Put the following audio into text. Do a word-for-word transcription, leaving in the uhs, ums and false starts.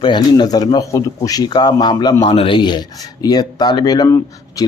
पहली नज़र में खुदकुशी का मामला मान रही है। ये तालिब इल्म।